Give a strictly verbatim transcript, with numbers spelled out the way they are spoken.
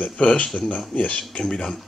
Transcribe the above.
That first, and uh, yes, it can be done.